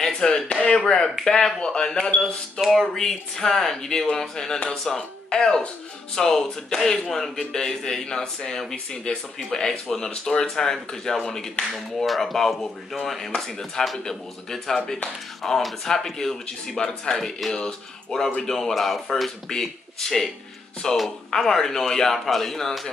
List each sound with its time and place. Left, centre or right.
0.0 s chop: centre
0.5 s speech: left
0.7 s speech: centre